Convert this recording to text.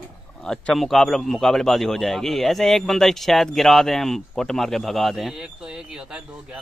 अच्छा, मुकाबलेबाजी हो जाएगी। ऐसे एक बंदा शायद गिरा दें, कुट मार के भगा दें। एक तो एक ही होता है, दो 11।